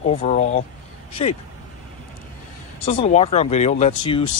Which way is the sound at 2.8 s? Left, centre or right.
Centre.